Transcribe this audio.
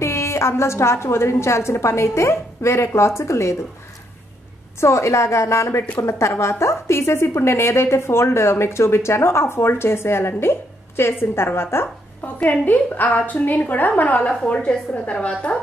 అందులో స్టార్చ్ వదిలించాల్సిన పని అయితే వేరే క్లాత్స్కి లేదు. సో ఇలాగా నానబెట్టుకున్న తర్వాత తీసేసి ఇప్పుడు నేను ఏదైతే ఫోల్డ్ మీకు చూపించానో ఆ ఫోల్డ్ చేసేయాలండి. చేసిన తర్వాత ఓకే అండి, ఆ చున్నీని కూడా మనం అలా ఫోల్డ్ చేసుకున్న తర్వాత.